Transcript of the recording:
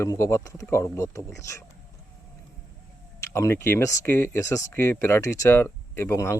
মুখপাত্র থেকে অরূপ দত্ত বলছি। আপনি কি MSK, SSK, para teacher এবং?